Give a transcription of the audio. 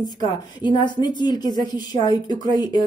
І нас не тільки захищають.